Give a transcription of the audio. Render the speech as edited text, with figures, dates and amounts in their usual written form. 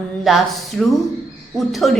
আনন্দাশ্রু উথলে।